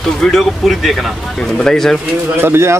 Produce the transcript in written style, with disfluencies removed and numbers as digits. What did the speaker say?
तो वीडियो को पूरी देखना। बताइए सर। सर भैया यहाँ।